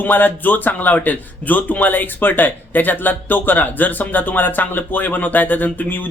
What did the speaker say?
तुम्हाला जो चांगला वाटेल, जो तुम्हाला एक्सपर्ट आहे त्याच्यातला तो करा. जर समजा तुम्हाला चांगले पोहे बनवता येतात तर तुम्ही.